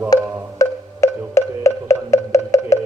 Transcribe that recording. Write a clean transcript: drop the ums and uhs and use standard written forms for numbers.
역대 조상님들께.